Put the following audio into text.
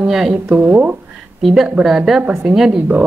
Itu tidak berada pastinya di bawah.